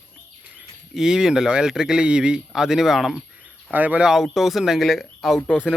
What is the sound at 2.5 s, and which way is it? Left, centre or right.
Speech, centre.